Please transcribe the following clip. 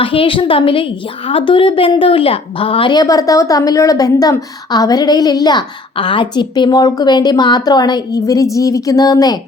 മഹേഷും തമ്മിൽ യാതൊരു ബന്ധവുമില്ല. ഭാര്യ ഭർത്താവ് തമ്മിലുള്ള ബന്ധം അവരുടെ ഇടയിലില്ല. ആ ചിപ്പിമോൾക്ക് വേണ്ടി മാത്രമാണ് ഇവർ ജീവിക്കുന്നതെന്നേ.